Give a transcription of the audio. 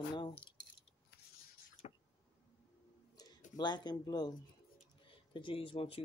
No. Black and blue. The G's want you.